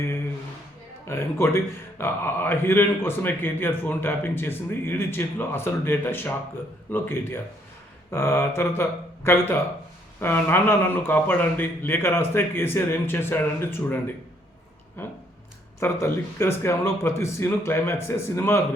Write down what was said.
ఇంకోటి, ఆ హీరోయిన్ కోసమే కేటీఆర్ ఫోన్ ట్యాపింగ్ చేసింది, ఈడీ చేతిలో అసలు డేటా, షాక్లో కేటీఆర్. తర్వాత కవిత, నాన్న నన్ను కాపాడండి లేఖ రాస్తే కేసీఆర్ ఏం చేశాడండి చూడండి. తర్వాత లిక్కర్ స్కామ్లో ప్రతి సీను క్లైమాక్సే, సినిమా.